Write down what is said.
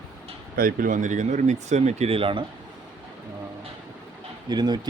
ടൈപ്പിൽ വന്നിരിക്കുന്ന ഒരു മിക്സ് മെറ്റീരിയലാണ്. 200.